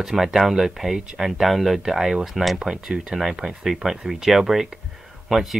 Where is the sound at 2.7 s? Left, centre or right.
Right.